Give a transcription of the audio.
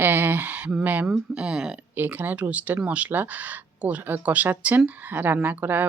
Ma'am এখানে রোস্টের মশলা কষাচ্ছেন। রান্না করা।